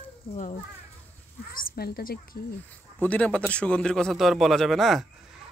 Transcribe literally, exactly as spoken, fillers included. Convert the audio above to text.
Wow, স্মেলটা যে কি! পুদিনা পাতার সুগন্ধির কথা তো আর বলা যাবে না।